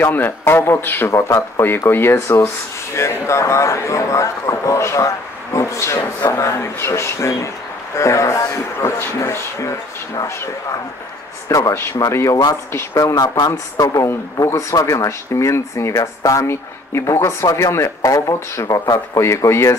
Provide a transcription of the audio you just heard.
Owoc żywota Twojego, Jezus. Święta Maryjo, Matko Boża, módl się za nami grzesznymi, teraz i w godzinę śmierci naszej. Amen. Zdrowaś Maryjo, łaskiś pełna, Pan z Tobą, błogosławionaś Ty między niewiastami i błogosławiony owoc żywota Twojego, Jezus.